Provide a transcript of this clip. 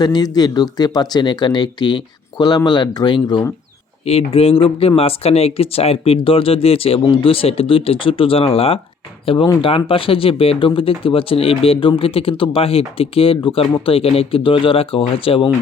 নিচ দিয়ে ঢুকতে পাচ্ছেন এখানে একটি খোলামেলা ড্রয়িং রুম। এই ড্রয়িং রুমটির মাঝখানে একটি 4 ফিট দরজা দিয়েছে এবং দুই সাইডে দুইটা ছোট জানালা। এবং ডান পাশে যে বেডরুমটি দেখতে পাচ্ছেন, এই বেডরুমটিতে কিন্তু বাহির থেকে ঢোকার মতো এখানে একটি দরজা রাখা হয়েছে এবং।